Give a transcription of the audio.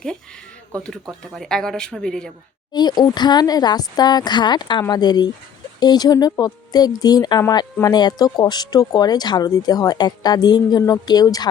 কতটুকু করতে পারি। 11টার সময় বেরিয়ে যাব। এই উঠান রাস্তাঘাট আমাদেরই, এই জন্য প্রত্যেক দিন আমার মানে এত কষ্ট করে ঝাড়ু দিতে হয়। একটা দিন জন্য কেউ ঝাড়ু।